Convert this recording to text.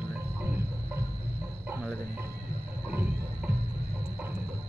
மழை தண்ணி.